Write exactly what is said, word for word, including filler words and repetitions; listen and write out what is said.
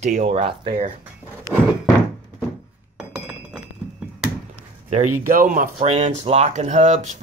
Steel right there. There you go, my friends. Locking hubs.